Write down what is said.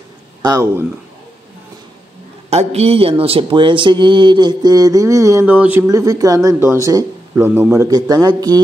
a 1. Aquí ya no se puede seguir dividiendo o simplificando, entonces los números que están aquí.